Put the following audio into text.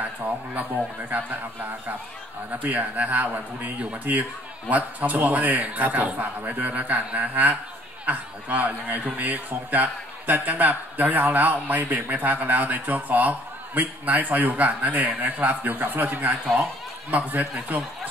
ของระบงนะครับนะอำลากับน้าเปียนะฮะวันพรุ่งนี้อยู่กันที่วัดช่อม่วงนั่นเองนะครับฝากเอาไว้ด้วยแล้วกันนะฮะอ่ะแล้วก็ยังไงช่วงนี้คงจะจัดกันแบบยาวๆแล้วไม่เบรกไม่พักกันแล้วในช่วงของ Midnight for You กันนั่นเองนะครับอยู่กับพวกเราทีมงานของมาคุเฟสในช่วง